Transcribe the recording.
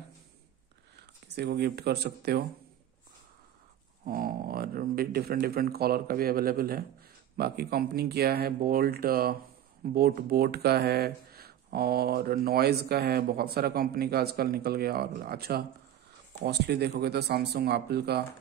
किसी को गिफ्ट कर सकते हो। और different different colour का भी अवेलेबल है। बाकी कंपनी क्या है, बोट का है और नॉइज़ का है, बहुत सारा कंपनी का आजकल निकल गया। और अच्छा कॉस्टली देखोगे तो सैमसंग, एप्पल का।